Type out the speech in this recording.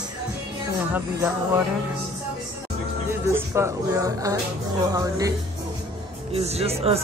And hubby got water. This is the spot we are at for our date. It's just us.